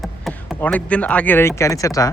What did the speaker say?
অনেকদিন আগের এই ক্যানিচাটা।